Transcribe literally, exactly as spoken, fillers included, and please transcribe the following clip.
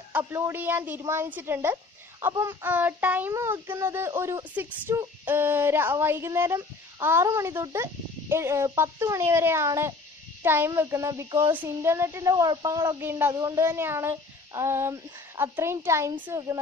Upload ചെയ്യാൻ തീരുമാനിച്ചിട്ടുണ്ട്. അപ്പം ടൈം വെക്കുന്നത് ഒരു സിക്സ് ടു വൈകുന്നേരം ആറ് മണി തൊട്ട് പത്ത് മണി വരെയാണ് ടൈം വെക്കുന്നത്. Because ഇൻ്റർനെറ്റിൻ്റെ കുഴപ്പങ്ങളൊക്കെ ഉണ്ട്, അതുകൊണ്ട് തന്നെയാണ് അത്രയും ടൈംസ് വെക്കുന്നത്.